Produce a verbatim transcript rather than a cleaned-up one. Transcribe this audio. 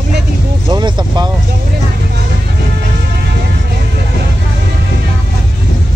Doble dibujo. Doble estampado. Doble estampado.